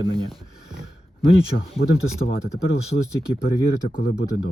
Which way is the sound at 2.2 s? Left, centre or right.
Left.